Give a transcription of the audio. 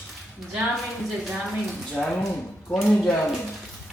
જામીન છે, જામીન. જામીન? કોની જામીન?